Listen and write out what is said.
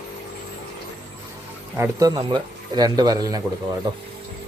അടുത്ത നമ്മൾ 2 പരലിനെ കൊടുക്കുക കേട്ടോ.